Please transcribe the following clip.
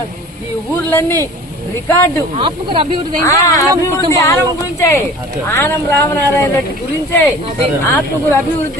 ఈ ఊర్లన్నీ రికార్డు. ఆత్మకూరు అభివృద్ధి అభివృద్ధి ఆనం గురించే, ఆనం రామనారాయణ రెడ్డి గురించే ఆత్మకూరు అభివృద్ధి.